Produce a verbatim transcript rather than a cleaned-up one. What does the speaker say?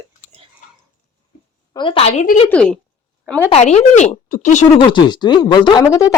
আমাকে তাড়িয়ে দিলি তুই, আমাকে তাড়িয়ে দিলি। তুই কি শুরু করছিস তুই বলতো? আমাকে তুই।